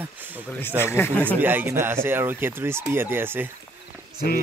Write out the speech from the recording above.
Vocalist bi ahi kena ase, aro guitarist bi yate ase. Sabi.